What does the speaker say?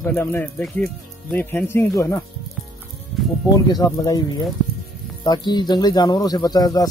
पहले हमने देखिए ये फेंसिंग जो है ना वो पोल के साथ लगाई हुई है ताकि जंगली जानवरों से बचाया जा।